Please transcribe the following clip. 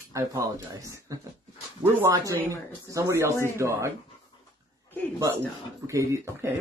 I apologize. We're watching somebody else's dog. Katie's dog. Katie, okay.